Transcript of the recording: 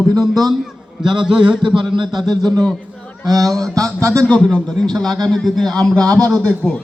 অভিনন্দন। যারা জয়ী হতে পারেন না তাদের জন্য তাদেরকে অভিনন্দন। ইনশাল্লাহ আগামী দিনে আমরা আবারও দেখব।